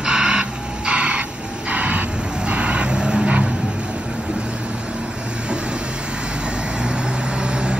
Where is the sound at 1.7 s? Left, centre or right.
Right.